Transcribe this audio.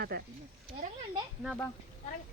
അതെ. ഇറങ്ങണ്ടേ? എന്നാ ബാ.